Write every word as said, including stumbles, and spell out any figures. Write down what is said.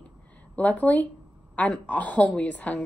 Luckily, I'm always hungry.